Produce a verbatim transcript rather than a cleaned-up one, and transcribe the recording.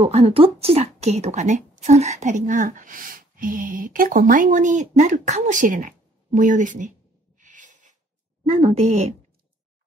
あの、どっちだっけとかね、そのあたりが、えー、結構迷子になるかもしれない模様ですね。なので、